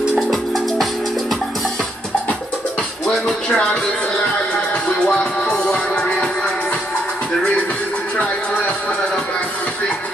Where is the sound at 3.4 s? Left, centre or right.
Centre.